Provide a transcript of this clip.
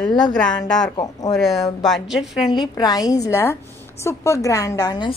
நல்லா கிராண்டாக இருக்கும். ஒரு பட்ஜெட் ஃப்ரெண்ட்லி ப்ரைஸில் சூப்பர் கிராண்டான.